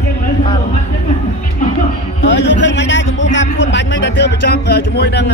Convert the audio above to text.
បាទ យើងឃើញមិនដែរចំពោះការប្រកួតបាញ់មិញដែលទើបបញ្ចប់ជាមួយនឹង។